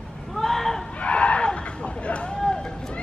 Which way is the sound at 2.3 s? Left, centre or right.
Centre.